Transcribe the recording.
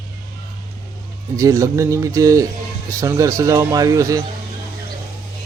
જે લગ્ન નિમિત્તે શણગાર સજાવવામાં આવ્યો છે.